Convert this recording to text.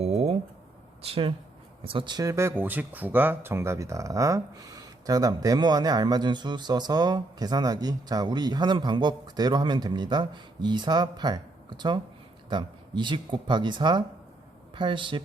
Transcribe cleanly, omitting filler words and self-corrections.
5, 7. 그래서 759가 정답이다. 자, 그 다음 네모 안에 알맞은 수 써서 계산하기. 자, 우리 하는 방법 그대로 하면 됩니다. 2, 4, 8. 그쵸? 그 다음 20 곱하기 4, 80.